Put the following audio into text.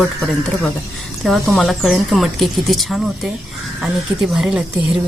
शेवटपर्यंत बघा, तेव्हा तुम्हाला कळेल की मटकी किती छान होते आणि किती भारी लागते हिरवी.